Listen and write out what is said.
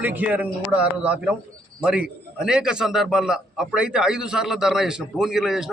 Public hearing కూడా ఆ రోజు ఆపినాం. మరి అనేక సందర్భాల్లో అప్పుడైతే 5 సార్లు ధర్నా చేసినాం, భువనగిరిలో చేసినాం.